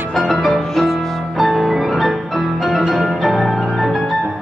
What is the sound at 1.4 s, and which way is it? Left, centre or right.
Music, centre.